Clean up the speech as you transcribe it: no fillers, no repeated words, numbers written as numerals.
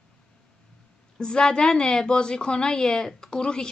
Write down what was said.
زدن بازیکنای گروهی.